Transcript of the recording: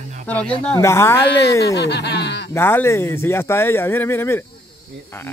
Pero bien nada. Dale, dale, si ya está ella. Mire, mire, mire.